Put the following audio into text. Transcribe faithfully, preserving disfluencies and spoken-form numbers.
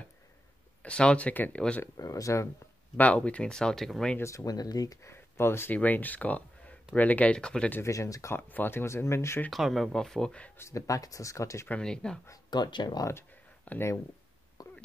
Celtic, it was it was a battle between Celtic and Rangers to win the league. But obviously Rangers got relegated a couple of divisions. For I think it was administration, can't remember what for. So they're back into the Scottish Premier League now. Got Gerrard, and they.